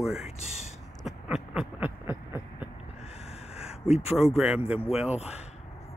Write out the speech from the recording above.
Words. We programmed them well.